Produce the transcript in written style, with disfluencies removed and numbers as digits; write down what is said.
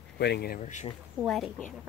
Wedding anniversary. Wedding anniversary.